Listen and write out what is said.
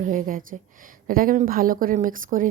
হয়ে গেছে। এটাকে আমি ভালো করে মিক্স করে।